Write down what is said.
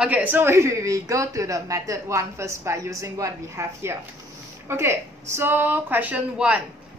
Okay, so we go to the method 1 first by using what we have here. Okay, so question 1.